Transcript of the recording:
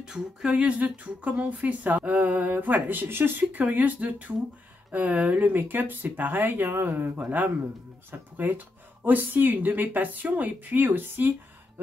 Tout, curieuse de tout, comment on fait ça? Voilà, je suis curieuse de tout. Le make-up, c'est pareil, hein, voilà, ça pourrait être aussi une de mes passions. Et puis aussi,